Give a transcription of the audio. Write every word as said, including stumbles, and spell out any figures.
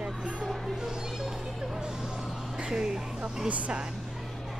Church of the Sun.